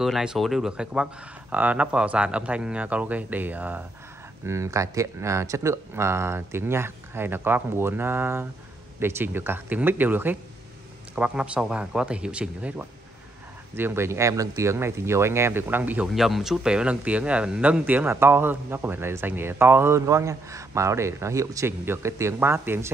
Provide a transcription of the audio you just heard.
Lai số đều được hay các bác nắp vào dàn âm thanh karaoke để cải thiện chất lượng tiếng nhạc, hay là các bác muốn để chỉnh được cả tiếng mic đều được hết. Các bác nắp sau vàng các bác thể hiệu chỉnh được hết các bạn. Riêng về những em nâng tiếng này thì nhiều anh em thì cũng đang bị hiểu nhầm một chút về nâng tiếng, là nâng tiếng là to hơn, nó không phải là dành để to hơn các bác nhé, mà nó để nó hiệu chỉnh được cái tiếng bass, tiếng.